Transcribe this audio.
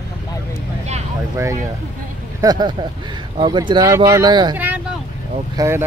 ដៃវែងអរគុណច្រើនបងហ្នឹង ច្រើនបង OK។